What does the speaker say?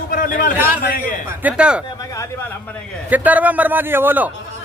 कितने रुपए मरमा दिए बोलो?